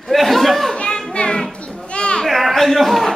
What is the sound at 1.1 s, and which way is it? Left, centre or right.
Speech, left.